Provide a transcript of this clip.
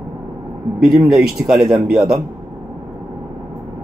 Bilimle iştigal eden bir adam.